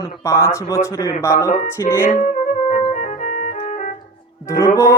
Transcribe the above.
5 বছরের বালক ছিলেন, ধ্রুব।